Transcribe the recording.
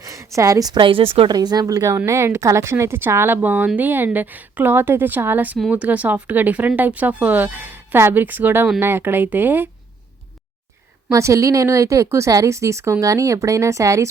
Saris prices కూడా రీజనబుల్గా ఉన్నాయి. అండ్ కలెక్షన్ అయితే చాలా బాగుంది. అండ్ క్లాత్ అయితే చాలా స్మూత్గా, సాఫ్ట్గా, different types of fabrics కూడా ఉన్నాయి అక్కడైతే. మా చెల్లి నేను అయితే ఎక్కువ శారీస్ తీసుకోం, కానీ ఎప్పుడైనా శారీస్.